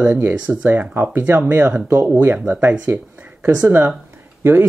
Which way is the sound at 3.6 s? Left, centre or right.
Right.